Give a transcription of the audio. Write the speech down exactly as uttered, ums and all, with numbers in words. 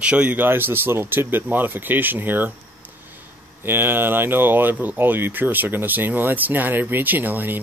Show you guys this little tidbit modification here. And I know all, all of you purists are gonna say, well, it's not original anymore.